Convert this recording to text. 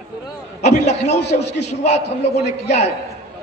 अभी लखनऊ से उसकी शुरुआत हम लोगों ने किया है।